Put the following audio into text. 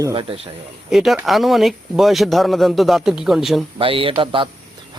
নয়টাই শাহিওয়াল। এটার আনুমানিক বয়সের ধারণা দেন তো, দাঁতের কি কন্ডিশন? ভাই, এটা দাঁত।